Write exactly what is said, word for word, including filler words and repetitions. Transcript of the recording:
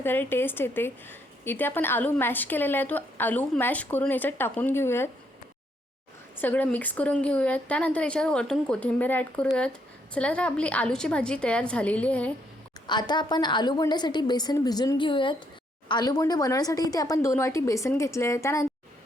प्रकारे टेस्ट येते. इथे आपण आलू मॅश केलेला आहे, तो आलू मॅश करून याच्यात टाकून घेऊयात. सगळं मिक्स करून घेऊयात. त्यानंतर याच्यावर वरतून कोथिंबीर ॲड करूयात. चला तर आपली आलूची भाजी तयार झालेली आहे. आता आपण आलू बोंड्यासाठी बेसन भिजून घेऊयात. आलू बोंडे बनवण्यासाठी इथे आपण दोन वाटी बेसन घेतले आहे. त्यानंतर.